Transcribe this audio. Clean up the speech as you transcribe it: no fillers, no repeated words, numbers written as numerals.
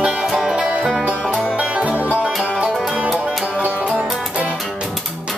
(no speech)